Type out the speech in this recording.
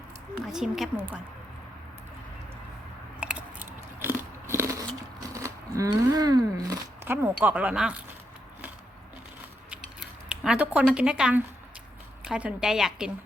มาชิมแคบหมูก่อน แคบหมูกรอบอร่อยมาก มาทุกคนมากินด้วยกัน ใครสนใจอยากกิน